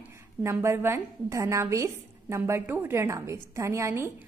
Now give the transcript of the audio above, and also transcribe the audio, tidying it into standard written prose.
Number 1 धनावेश, number 2 ऋणावेश। धन यानी